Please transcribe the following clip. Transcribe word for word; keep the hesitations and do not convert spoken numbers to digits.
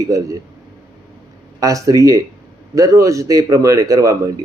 કરજે. આ સ્ત્રીએ દરરોજ તે પ્રમાણે કરવા માંડ્યું.